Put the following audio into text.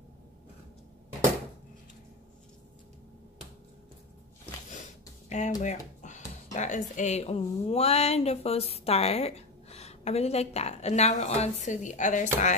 And that is a wonderful start. I really like that. And now we're on to the other side.